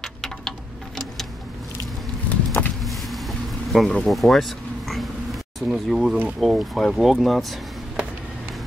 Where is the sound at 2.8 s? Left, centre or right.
Centre.